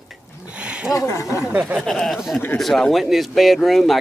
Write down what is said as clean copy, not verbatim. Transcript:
So I went in his bedroom. I